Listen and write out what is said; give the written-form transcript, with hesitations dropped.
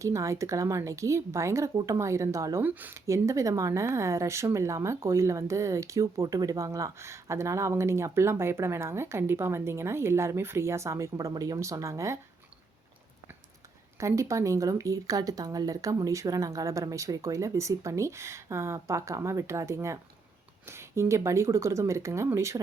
ஞாயிற்றுக்கிழமை அன்னைக்கு பயங்கர கூட்டமாக இருந்தாலும் எந்த விதமான ரஷ்ஷும் இல்லாமல் கோயிலில் வந்து க்யூ போட்டு விடுவாங்களாம். அதனால் அவங்க நீங்கள் அப்படிலாம் பயப்பட வேணாங்க, கண்டிப்பாக வந்தீங்கன்னா எல்லாருமே ஃப்ரீயாக சாமி கும்பிட முடியும்னு சொன்னாங்க. கண்டிப்பாக நீங்களும் ஈக்காட்டுத்தாங்கல்ல இருக்க முனீஸ்வரன் அங்காள பரமேஸ்வரி கோயிலை விசிட் பண்ணி பார்க்காம விட்டுறாதீங்க. இங்கே பலி கொடுக்குறதும் இருக்குங்க. முனீஸ்வரன்.